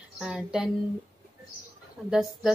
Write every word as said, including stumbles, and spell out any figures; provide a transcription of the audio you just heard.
Ten दस दस।